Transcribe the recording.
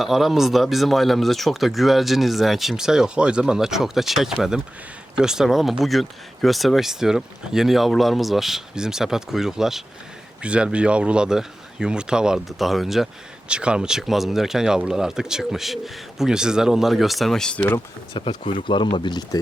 Aramızda bizim ailemizde çok da güvercin izleyen kimse yok. O yüzden ben de çok da çekmedim. Göstermedim ama bugün göstermek istiyorum. Yeni yavrularımız var. Bizim sepet kuyruklar. Güzel bir yavruladı. Yumurta vardı daha önce. Çıkar mı çıkmaz mı derken yavrular artık çıkmış. Bugün sizlere onları göstermek istiyorum. Sepet kuyruklarımla birlikteyim.